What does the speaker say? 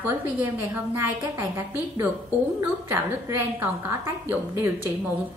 Với video ngày hôm nay, các bạn đã biết được uống nước gạo lứt ren còn có tác dụng điều trị mụn.